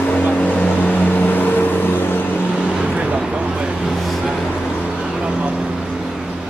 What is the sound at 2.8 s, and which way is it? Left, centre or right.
Vehicle, right.